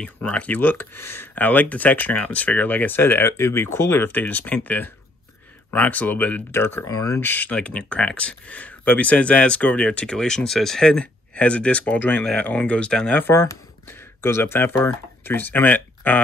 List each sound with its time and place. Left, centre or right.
0.0 s speech: centre